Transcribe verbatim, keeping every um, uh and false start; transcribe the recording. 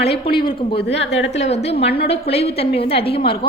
மழைப்பொழிவு இருக்கும்போது அந்த இடத்துல வந்து மண்ணோட குழைவுத்தன்மை வந்து அதிகமாக இருக்கும்.